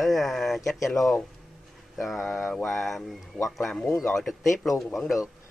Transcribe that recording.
Chat Zalo, và hoặc là muốn gọi trực tiếp luôn vẫn được.